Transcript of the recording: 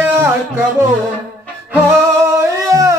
Acabó. Ay,